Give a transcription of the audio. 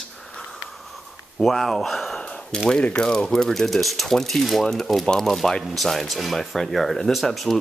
Wow. Way to go, whoever did this. 21 Obama Biden signs in my front yard. And this absolutely